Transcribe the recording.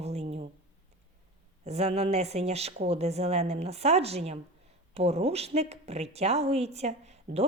За нанесення шкоди зеленим насадженням порушник притягується до